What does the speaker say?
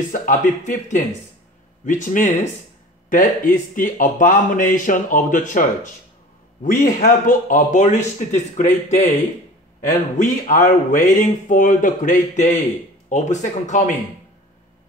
Abib 15th, which means that is the abomination of the church. We have abolished this great day and we are waiting for the great day of second coming.